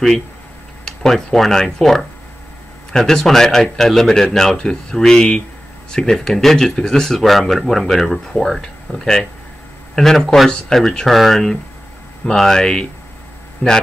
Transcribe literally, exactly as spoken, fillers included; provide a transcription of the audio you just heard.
Three point four nine four. Now this one I, I, I limited now to three significant digits because this is where I'm going to, what I'm going to report. Okay, and then of course I return my natural.